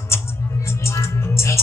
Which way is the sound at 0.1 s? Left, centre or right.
Left.